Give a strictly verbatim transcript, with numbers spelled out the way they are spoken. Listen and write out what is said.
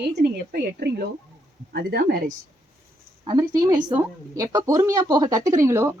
Age நீங்க எப்ப எட்டுறீங்களோ அதுதான் மேரேஜ். அது மாதிரி ஃபீமேல்ஸும் எப்ப பொறுமையா போக கத்துக்கிறீங்களோ.